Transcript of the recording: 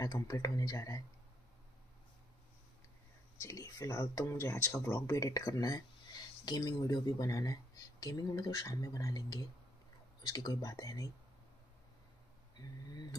Complete होने जा रहा है। चलिए फ़िलहाल तो मुझे आज का ब्लॉग भी एडिट करना है, गेमिंग वीडियो भी बनाना है। गेमिंग वीडियो तो शाम में बना लेंगे, उसकी कोई बात है नहीं।